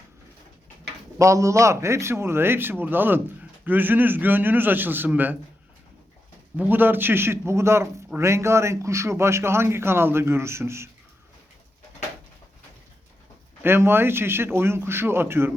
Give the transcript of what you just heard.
Ballılar hepsi burada, hepsi burada, alın. Gözünüz gönlünüz açılsın be. Bu kadar çeşit, bu kadar rengarenk kuşu başka hangi kanalda görürsünüz? Envai çeşit oyun kuşu atıyorum.